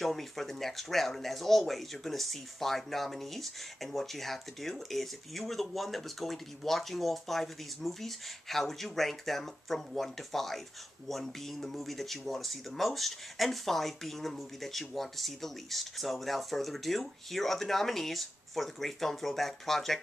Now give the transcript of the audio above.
Show Me for the next round. And as always, you're going to see 5 nominees, and what you have to do is, if you were the one that was going to be watching all 5 of these movies, how would you rank them from 1 to 5? 1 being the movie that you want to see the most, and 5 being the movie that you want to see the least. So without further ado, here are the nominees for the Great Film Throwback Project.